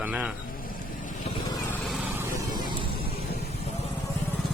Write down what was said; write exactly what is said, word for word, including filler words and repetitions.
ತಾನೆ.